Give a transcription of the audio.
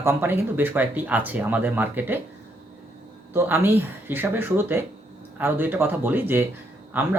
Company কিন্তু বেশ কয়েকটি আছে আমাদের মার্কেটে। তো আমি হিসাবের শুরুতে আরও দুইটা কথা বলি যে আমরা